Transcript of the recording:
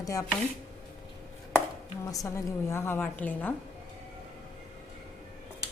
आपण मसाला घेऊया हा वाटलेला.